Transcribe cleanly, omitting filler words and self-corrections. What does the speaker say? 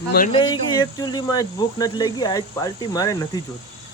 મને એ કે એકચ્યુઅલીમાં આજ ભૂખ નથી લાગી, આજ પાર્ટી મારે નથી જોતી.